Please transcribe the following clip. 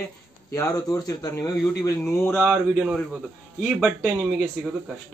ಯಾರೋ ತೋರಿಸಿರ್ತಾರೆ ನಿಮಗೆ ಯೂಟ್ಯೂಬ್ ಅಲ್ಲಿ ನೂರಾರು ವಿಡಿಯೋ ನೋಡಿರ್ಬೋದು. ಈ ಬಟ್ಟೆ ನಿಮಗೆ ಸಿಗೋದು ಕಷ್ಟ.